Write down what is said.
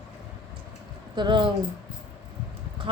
तर.